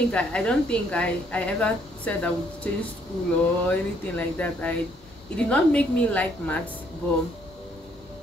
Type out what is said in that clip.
I don't think I ever said I would change school or anything like that. It did not make me like maths, but.